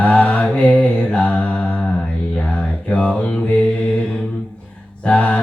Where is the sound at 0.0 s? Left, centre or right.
Left.